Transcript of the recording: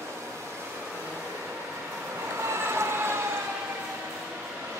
(no speech)